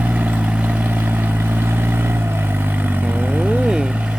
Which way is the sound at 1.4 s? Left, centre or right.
Right.